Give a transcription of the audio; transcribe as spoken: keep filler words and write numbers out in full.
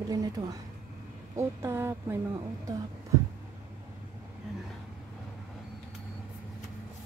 Bili nito. Utap, may mga utap. Yan.